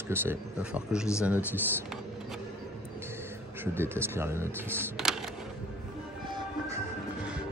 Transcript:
Ce que c'est. Il va falloir que je lise la notice. Je déteste lire les notices.